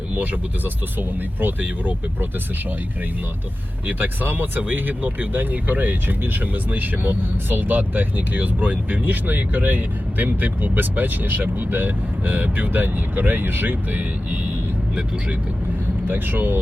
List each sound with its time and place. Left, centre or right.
0.1 s speech: right
3.8 s speech: right
16.0 s speech: right